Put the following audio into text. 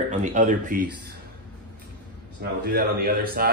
On the other piece. So now we'll do that on the other side.